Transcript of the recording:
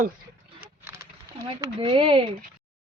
আমার একটু দে।